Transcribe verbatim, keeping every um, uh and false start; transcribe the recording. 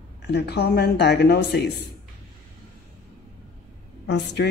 And a common diagnosis.